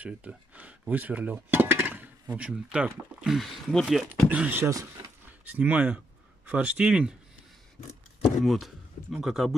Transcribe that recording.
Все это высверлил. В общем, так, вот я сейчас снимаю форштевень. Вот, ну, как обычно.